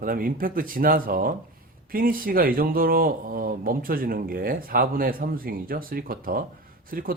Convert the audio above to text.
그 다음에 임팩트 지나서 피니쉬가 이 정도로 멈춰지는 게 4분의 3 스윙이죠. 3쿼터. 3쿼터.